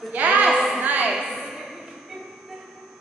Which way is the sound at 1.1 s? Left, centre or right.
Centre.